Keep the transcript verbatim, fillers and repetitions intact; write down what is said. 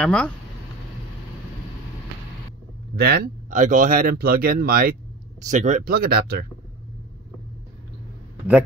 Camera. Then I go ahead and plug in my cigarette plug adapter. The